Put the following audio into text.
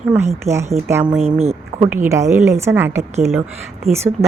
माहिती आहे. त्यामुळे मी खोटी डायरी लिहायचं नाटक केलं, ते सुद्धा.